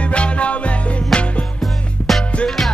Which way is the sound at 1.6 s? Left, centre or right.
Centre.